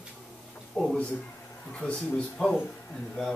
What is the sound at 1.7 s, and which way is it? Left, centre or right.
Speech, left.